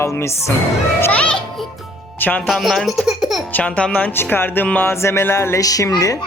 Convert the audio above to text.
Almışsın. Çantamdan çıkardığım malzemelerle şimdi.